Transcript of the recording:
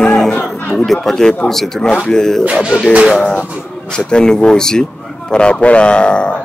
Beaucoup de paquets pour ce tournoi, puis aborder à certains niveaux aussi par rapport à.